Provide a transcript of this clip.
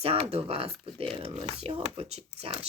До вас подивимось, його почуття.